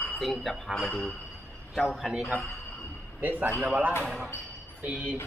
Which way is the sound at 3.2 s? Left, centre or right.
Right.